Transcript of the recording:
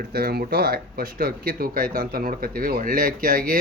ಇರ್ತೇವೆ ಅಂದ್ಬಿಟ್ಟು ಫಸ್ಟು ಅಕ್ಕಿ ತೂಕ ಆಯ್ತಾ ಅಂತ ನೋಡ್ಕೊತೀವಿ. ಒಳ್ಳೆ ಅಕ್ಕಿ ಆಗಿ.